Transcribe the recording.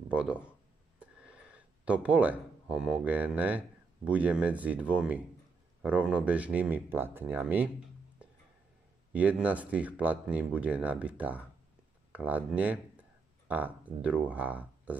Bodoch. To pole homogénne bude medzi dvomi rovnobežnými platňami. Jedna z tých platní bude nabitá kladne a druhá.